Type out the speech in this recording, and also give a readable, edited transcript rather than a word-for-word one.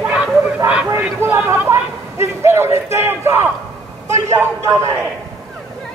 I got 25 grand to pull out my pocket and spit on this damn car for your dumb ass.